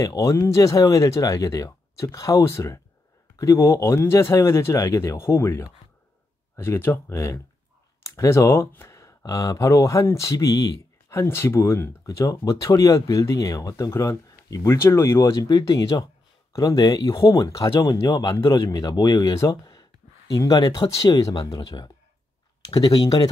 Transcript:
언제 사용해야 될지를 알게 돼요. 즉 하우스를. 그리고 언제 사용해야 될지를 알게 돼요. 홈을요. 아시겠죠? 예. 그래서 바로 한 집은, 그죠? material building이에요. 어떤 그런 물질로 이루어진 빌딩이죠. 그런데 이 홈은, 가정은요, 만들어집니다. 뭐에 의해서? 인간의 터치에 의해서 만들어져요. 근데 그 인간의